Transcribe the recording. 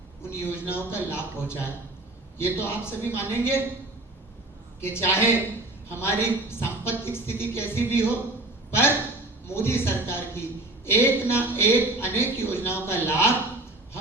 उन योजनाओं का लाभ पहुंचाया। ये तो आप सभी मानेंगे कि चाहे हमारी सांपत्तिक स्थिति कैसी भी हो, पर मोदी सरकार की एक ना एक अनेक योजनाओं का लाभ।